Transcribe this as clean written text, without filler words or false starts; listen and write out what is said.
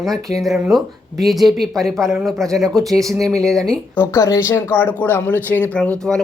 కేంద్రంలో బీజేపీ పరిపాలనలో ప్రజలకు చేసిందేమీ లేదని, ఒక్క రేషన్ కార్డు కూడా అమలు చేయని ప్రభుత్వాలు.